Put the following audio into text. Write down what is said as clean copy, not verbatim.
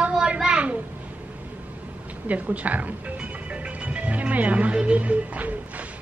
Volvemos. Ya escucharon. ¿Quién me llama?